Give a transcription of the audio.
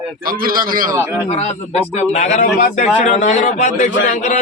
నగర ఉపాధ్యక్షుడు.